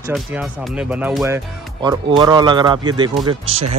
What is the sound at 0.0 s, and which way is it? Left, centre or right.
Speech, centre.